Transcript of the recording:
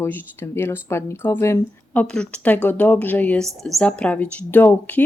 Wozić tym wieloskładnikowym. Oprócz tego dobrze jest zaprawić dołki.